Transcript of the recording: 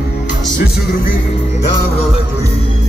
Svi su drugi davno legli.